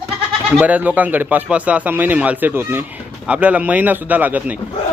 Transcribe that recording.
बऱ्याच लोकांकडे 5-5, 6-6 महिने माल सेट होत नाही, आपल्याला महिनासुद्धा लागत नाही.